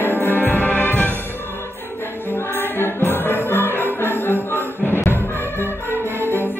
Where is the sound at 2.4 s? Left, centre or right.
Left.